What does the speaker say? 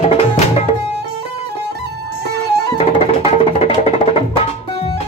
(no speech)